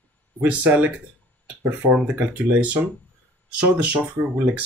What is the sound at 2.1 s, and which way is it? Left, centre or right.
Speech, right.